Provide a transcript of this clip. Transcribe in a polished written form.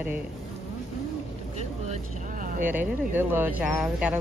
It. Good little job. Yeah, they did a good little job. Got a